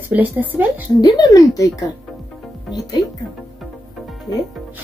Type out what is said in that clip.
ብለሽ ታስቢያለሽ? እንዴ ለምን ይጠይቃል? ይጠይቃል።